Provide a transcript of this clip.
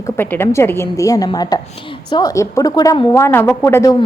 పెట్టడం జరిగింది అన్నమాట. సో ఎప్పుడు కూడా మూవ్ ఆన్ అవ్వకూడదు.